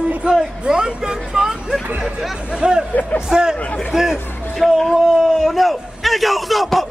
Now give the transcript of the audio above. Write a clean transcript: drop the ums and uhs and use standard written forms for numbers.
Run that fuck. Set this show on out. It goes up.